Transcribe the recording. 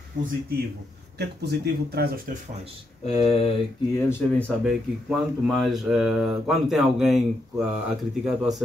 Positivo. O que é que Positivo traz aos teus fãs? Que eles devem saber que quanto mais, quando tem alguém a criticar a tua